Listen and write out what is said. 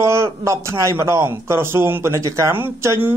ល់10ថ្ងៃម្ដងក្រសួងពាណិជ្ជកម្មចេញ។